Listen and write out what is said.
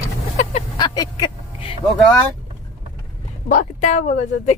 तो काय? बघता बघत होते.